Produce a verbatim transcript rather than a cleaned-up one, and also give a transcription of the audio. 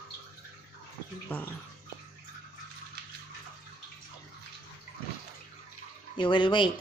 Diba? You will wait.